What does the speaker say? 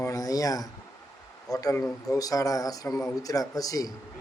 પણ અહીંયા હોટલ ગૌશાળા આશ્રમમાં ઉતર્યા પછી.